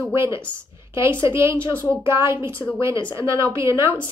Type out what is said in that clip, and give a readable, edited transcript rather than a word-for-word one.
The winners. Okay, so the angels will guide me to the winners, and then I'll be announcing.